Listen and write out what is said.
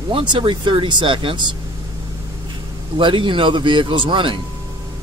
Once every 30 seconds, letting you know the vehicle's running.